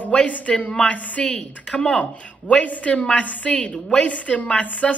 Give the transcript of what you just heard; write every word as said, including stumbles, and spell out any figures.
Wasting my seed. Come on. Wasting my seed. Wasting my